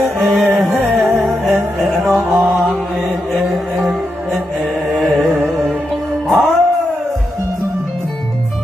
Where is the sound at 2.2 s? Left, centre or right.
Right.